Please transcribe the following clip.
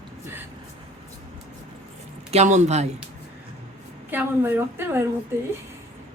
কেমন ভাই? কেমন ভাই? রক্তের ভাইয়ের মতোই।